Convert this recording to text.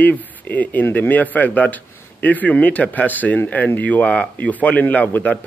In the mere fact that if you meet a person and you fall in love with that